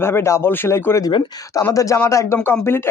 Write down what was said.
এভাবে ডাবল সেলাই করে দিবেন। তো আমাদের জামাটা একদম কমপ্লিট।